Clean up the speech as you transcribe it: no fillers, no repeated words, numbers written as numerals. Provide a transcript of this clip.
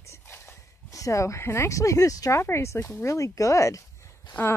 So, and actually the strawberries look really good.